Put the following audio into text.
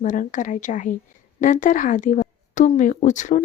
स्मरण करायचे आहे. नंतर हा दिवा तुम्ही उचलून.